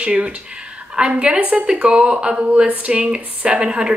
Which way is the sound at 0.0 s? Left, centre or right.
Right.